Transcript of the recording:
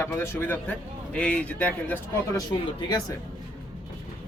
আপনাদের সুবিধার্থে। এই যে দেখেন জাস্ট কতটা সুন্দর, ঠিক আছে?